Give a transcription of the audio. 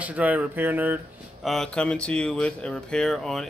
Washer Dryer Repair Nerd coming to you with a repair on